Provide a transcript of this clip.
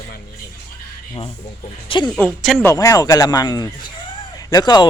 ประมาณนี้ อ๋อ วงกลม ฉันบอกให้เอากะละมัง แล้วก็เอา